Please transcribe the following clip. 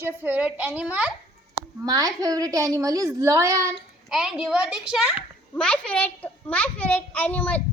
Your favorite animal? My favorite animal is lion. And your, Diksha? My favorite animal.